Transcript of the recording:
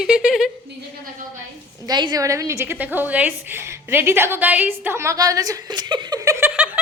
নিজেকে দেখাও guys. Guys, এবার আমি নিজেকে দেখাবো গাইস। রেডি থাকো গাইস, ধামাকা হতে চলেছে।